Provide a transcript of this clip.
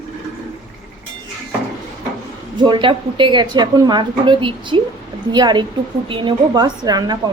ঝোলটা ফুটে গেছে, এখন মাছগুলো দিচ্ছি, দিয়ে আর একটু ফুটিয়ে নেবো, বাস রান্না।